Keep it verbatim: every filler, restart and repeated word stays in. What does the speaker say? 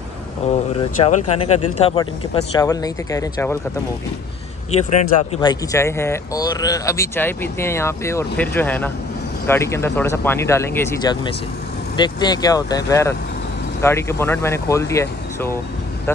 और चावल खाने का दिल था बट इनके पास चावल नहीं थे, कह रहे हैं चावल ख़त्म हो गए। ये फ्रेंड्स आपके भाई की चाय है और अभी चाय पीते हैं यहाँ पे और फिर जो है ना गाड़ी के अंदर थोड़ा सा पानी डालेंगे इसी जग में से, देखते हैं क्या होता है। बहरहाल गाड़ी के बोनट मैंने खोल दिया है, सो।